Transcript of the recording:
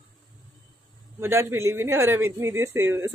मुझे आज बिलीव ही नहीं हो रहा है इतनी देर से।